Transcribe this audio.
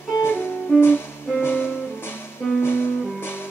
(no speech)